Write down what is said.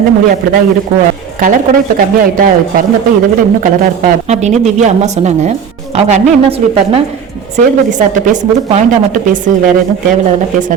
முடி அப்படிதான் இருக்கும், கலர் கூட இப்ப கம்மி ஆயிட்டா, பிறந்தப்ப இதை விட இன்னும் கலரா இருப்பா அப்படின்னு திவ்யா அம்மா சொன்னாங்க. அவங்க அண்ணன் என்ன சொல்லியிருப்பாருன்னா, சேதுபதி சார்கிட்ட பேசும்போது பாயிண்டா மட்டும் பேசு, வேற எதுவும் தேவையில்லாதெல்லாம் பேசாத.